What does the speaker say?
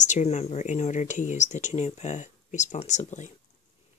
To remember in order to use the Tunupa responsibly.